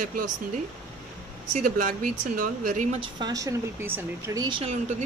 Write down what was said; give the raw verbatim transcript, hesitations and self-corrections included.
టైప్లో వస్తుంది. See the black beads and all, very much fashionable piece అండి. Traditional ఉంటుంది.